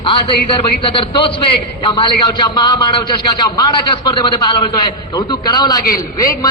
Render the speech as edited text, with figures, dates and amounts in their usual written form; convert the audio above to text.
आजही जर बघितलं तर तोच वेग या मालेगावच्या महामानव चषकाच्या माडाच्या स्पर्धेमध्ये पाहायला मिळतोय. कौतुक करावं लागेल, वेग.